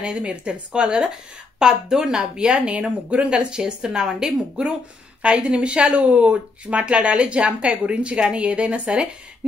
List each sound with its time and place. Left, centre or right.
0.0 s a woman's voice: right